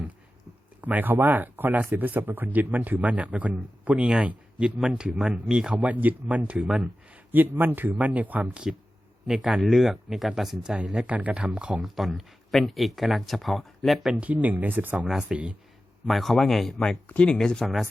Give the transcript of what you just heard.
หมายความว่าคนราศีพฤษภเป็นคนยึดมั่นถือมั่นอ่ะเป็นคนพูดง่ายๆยึดมั่นถือมั่น มีคำว่ายึดมั่นถือมั่น ยึดมั่นถือมั่นในความคิด ในการเลือกในการตัดสินใจและการกระทำของตน เป็นเอกลักษณ์เฉพาะ และเป็นที่หนึ่งใน 12 ราศี หมายความว่าไง หมายที่หนึ่งใน 12 รา